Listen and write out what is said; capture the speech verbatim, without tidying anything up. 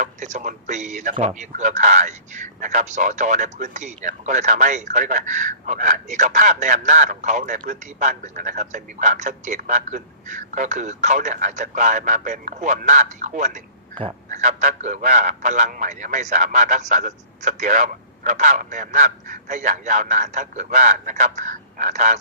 เทศมนตรีแล้วก็มีเครือข่ายนะครับสจในพื้นที่เนี่ยมันก็เลยทำให้เขาเรียกว่า เอกภาพในอำนาจของเขาในพื้นที่บ้านบึงนะครับ จะมีความชัดเจนมากขึ้น ก็คือเขาเนี่ยอาจจะกลายมาเป็นขั้วอำนาจที่ขั้วหนึ่ง นะครับถ้าเกิดว่าพลังใหม่เนี่ยไม่สามารถรักษาเสถียรภาพในอำนาจได้อย่างยาวนาน ถ้าเกิดว่านะครับทาง